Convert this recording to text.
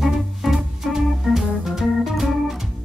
(no speech)